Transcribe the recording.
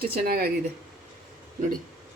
ಎಷ್ಟು ಚೆನ್ನಾಗಾಗಿದೆ ನೋಡಿ.